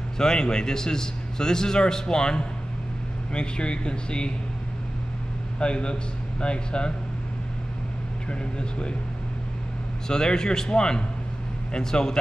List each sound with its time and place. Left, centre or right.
0.2 s a man's voice: centre
5.6 s speech: left
8.3 s speech: left
10.0 s a man's voice: centre